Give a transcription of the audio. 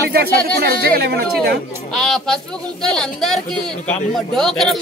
ఆ పసుపు కుంకాలు అందరికి డోకరా.